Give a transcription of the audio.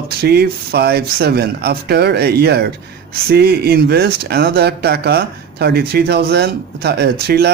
357. After a year, C invest another taka 33,000 3.